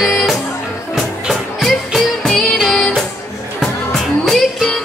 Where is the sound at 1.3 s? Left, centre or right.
Centre.